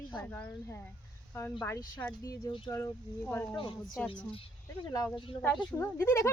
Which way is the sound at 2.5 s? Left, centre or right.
Left.